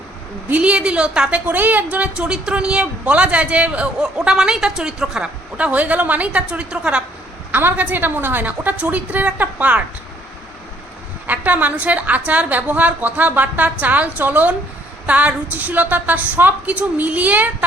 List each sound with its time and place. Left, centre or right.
0.4 s a woman's voice: centre
11.3 s a woman's voice: right